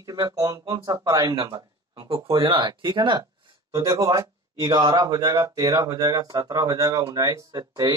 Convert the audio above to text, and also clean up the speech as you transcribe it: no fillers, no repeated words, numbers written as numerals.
में कौन कौन सा प्राइम नंबर है हमको खोजना है, ठीक है ना। तो देखो भाई 11 हो जाएगा, 13 हो जाएगा, 17 हो जाएगा, 19, 23।